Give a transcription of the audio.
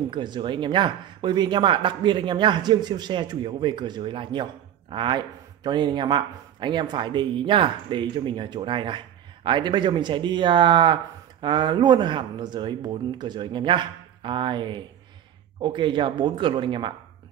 Cửa dưới anh em nhá. Bởi vì anh em ạ, đặc biệt anh em nhá, riêng siêu xe chủ yếu về cửa dưới là nhiều. Đấy, cho nên anh em ạ, anh em phải để ý nhá, để ý cho mình ở chỗ này này. Đấy, thì bây giờ mình sẽ đi luôn hẳn ở dưới 4 cửa dưới anh em nhá. Đấy, ok giờ 4 cửa luôn anh em ạ.